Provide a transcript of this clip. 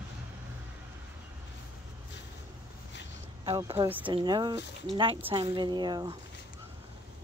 I will post a no nighttime video.